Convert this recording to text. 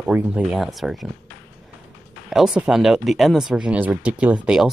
Or you can play the endless version. I also found out the endless version is ridiculous. They also